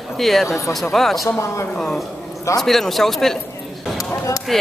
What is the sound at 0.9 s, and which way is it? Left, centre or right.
Speech, centre.